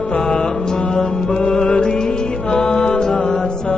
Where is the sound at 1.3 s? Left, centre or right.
Left.